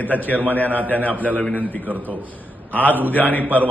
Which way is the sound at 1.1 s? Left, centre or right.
Right.